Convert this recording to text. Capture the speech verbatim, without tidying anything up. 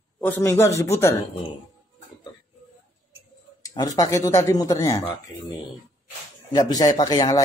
Oh, seminggu harus diputar. Mm-mm. Putar. Harus pakai itu tadi muternya. Pakai ini. Nggak bisa pakai yang lain.